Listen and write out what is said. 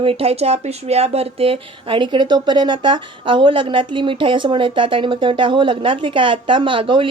मिठाईच्या पिशव्या भरते आणि इकडे तोपर्यंत आता अहो लग्नातली मिठाई असं म्हणतात आणि मग ते म्हणते अहो लग्नातली काय, आता मागवली.